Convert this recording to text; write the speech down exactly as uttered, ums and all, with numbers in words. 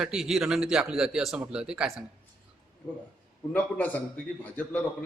ही रणनीती आखली जाते असं म्हटलं जाते, काय सांगा? बघा, पुन्हा पुन्हा सांगतो की भाजपला रोखण्या.